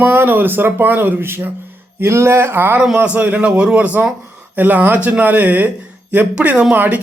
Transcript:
ஒரு சிறப்பான ஒரு விஷயம். இல்லை 6 மாதம் இல்லைன்னா ஒரு வருஷம் எல்லாம் ஆச்சுன்னாலே எப்படி நம்ம.